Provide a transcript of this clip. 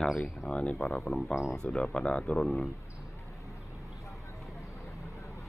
Hari. Nah, ini para penumpang sudah pada turun.